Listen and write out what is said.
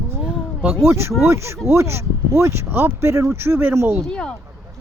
Bak uç uç uç uç. Aferin, uçuyor benim oğlum. Geliyor.